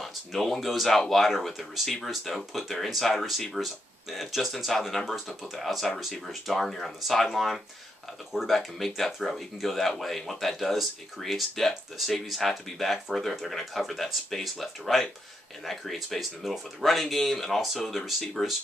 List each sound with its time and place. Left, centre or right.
0.0 s speech: centre
8.5 s speech: centre